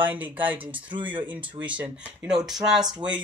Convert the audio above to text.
Divinely guided through your intuition. You know, trust where